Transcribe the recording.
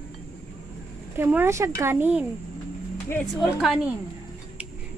Kay mura siya kanin. Yeah, it's all kanin.